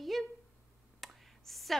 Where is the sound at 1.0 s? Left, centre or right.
Centre.